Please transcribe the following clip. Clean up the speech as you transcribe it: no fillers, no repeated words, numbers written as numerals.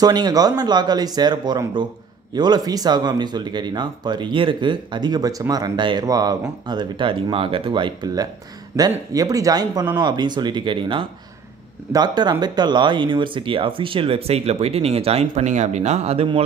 So நீங்கள் government லா college சேர போகிறோம் bro, எவ்வளோ ஃபீஸ் ஆகும் அப்படின்னு சொல்லிட்டு கேட்டிங்கன்னா, பர் இயருக்கு அதிகபட்சமாக 2000 ரூபா ஆகும். அதை விட்டு அதிகமாக ஆகிறதுக்கு வாய்ப்பு இல்லை. தென் எப்படி ஜாயின் பண்ணணும் அப்படின்னு சொல்லிட்டு கேட்டிங்கன்னா, டாக்டர் அம்பேத்கர் லா யூனிவர்சிட்டி அஃபிஷியல் வெப்சைட்டில் போயிட்டு நீங்கள் ஜாயின் பண்ணீங்க அப்படின்னா அது மூலம்.